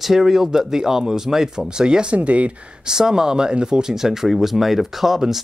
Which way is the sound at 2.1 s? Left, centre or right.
Right.